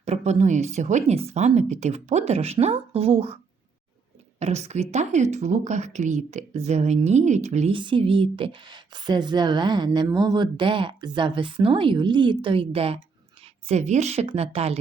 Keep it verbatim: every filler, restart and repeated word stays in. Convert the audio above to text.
Пропоную сьогодні з вами піти в подорож на луг. Розквітають в луках квіти, зеленіють в лісі віти, все зелене, молоде, за весною літо йде. Це віршик Наталі.